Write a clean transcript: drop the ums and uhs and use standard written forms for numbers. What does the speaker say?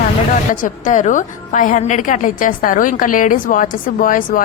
100 అట్లా చెప్తారు, 500కి అట్లా ఇచ్చేస్తారు. ఇంకా ladies watches, boys.